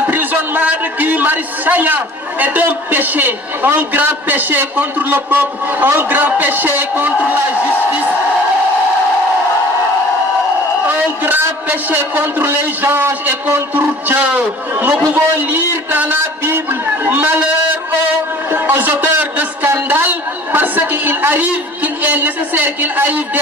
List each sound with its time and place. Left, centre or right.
0.0 s a man's voice: right
11.2 s a woman's voice: right
18.5 s music: right
19.7 s a woman's voice: right